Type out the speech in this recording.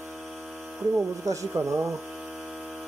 これも難しいかな。